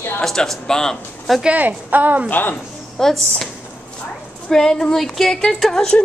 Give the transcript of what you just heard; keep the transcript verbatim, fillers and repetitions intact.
That stuff's bomb. Okay, um, Um. let's randomly get concussion.